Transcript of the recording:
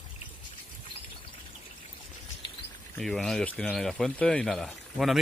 Y bueno, ellos tienen ahí la fuente y nada. Bueno, amigos.